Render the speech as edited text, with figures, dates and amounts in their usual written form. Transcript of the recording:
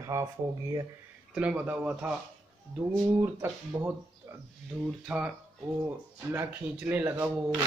Half हो गई है। इतना बधा हुआ था, दूर तक, बहुत दूर था वो, ना खींचने लगा वो।